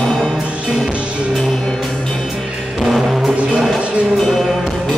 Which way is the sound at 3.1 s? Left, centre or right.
Centre.